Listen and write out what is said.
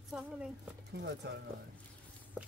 چاره. کدوم چاره؟